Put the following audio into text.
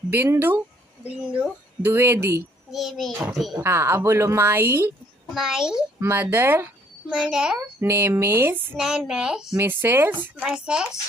Bindu. Bindu. Dwivedi. Dwivedi. हाँ, अब बोलो, my. My. Mother. Mother. Name is. Name is. Mrs. Mrs.